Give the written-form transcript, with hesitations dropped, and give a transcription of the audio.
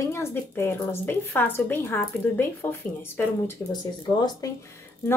Linhas de pérolas, bem fácil, bem rápido e bem fofinha. Espero muito que vocês gostem. Não.